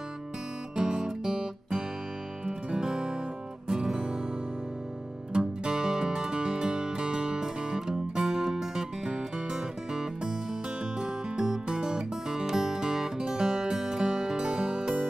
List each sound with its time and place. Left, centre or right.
0.7 s music: right
5.3 s music: right